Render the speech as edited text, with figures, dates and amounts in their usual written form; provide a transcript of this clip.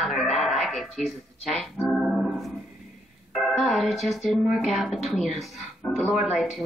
I learned that, I gave Jesus a chance. But it just didn't work out between us. The Lord laid too